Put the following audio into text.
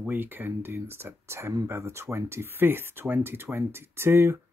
Weekend in September the 25th, 2022.